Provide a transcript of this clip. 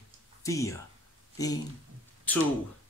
4, 1, 2.